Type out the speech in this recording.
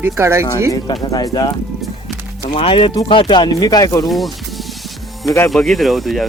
बी काढायची. आणि कसा खायचा? तर माझ्या तू खातो आणि मी काय करू? मी काय बघित राहू तुझ्या.